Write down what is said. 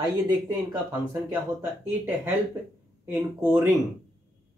आइए देखते हैं इनका फंक्शन क्या होता है। It help in coring.